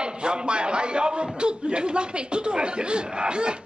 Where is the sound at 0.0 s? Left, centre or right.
Right.